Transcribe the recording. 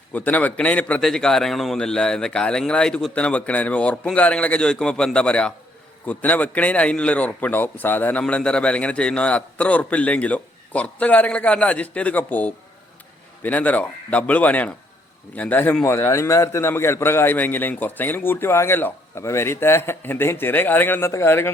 കുത്തനെ വെക്കണതിന് പ്രത്യേകിച്ച് കാരണങ്ങളൊന്നുമില്ല. എന്താ കാലങ്ങളായിട്ട് കുത്തനെ വെക്കണതിന് ഉറപ്പും കാര്യങ്ങളൊക്കെ ചോദിക്കുമ്പോൾ ഇപ്പോൾ എന്താ പറയുക, കുത്തനെ വെക്കണതിന് അതിനുള്ളൊരു ഉറപ്പുണ്ടാവും. സാധാരണ നമ്മൾ എന്താ പറയുക, ബലങ്ങനെ ചെയ്യുന്ന അത്ര ഉറപ്പില്ലെങ്കിലും കുറച്ച് കാര്യങ്ങളൊക്കെ കാരണം അഡ്ജസ്റ്റ് ചെയ്തൊക്കെ പോകും. പിന്നെ എന്താ പറയുക, ഡബിൾ പണിയാണ്. എന്തായാലും മുതലാളിമാരത്ത് നമുക്ക് ഹെൽപ്പറൊക്കെ ആയി എങ്കിലും കുറച്ചെങ്കിലും കൂട്ടി വാങ്ങല്ലോ. അപ്പോൾ വരീത്തെ എന്തെങ്കിലും ചെറിയ കാര്യങ്ങൾ ഇന്നത്തെ കാര്യങ്ങൾ.